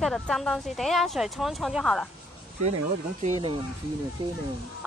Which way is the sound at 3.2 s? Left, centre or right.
Right.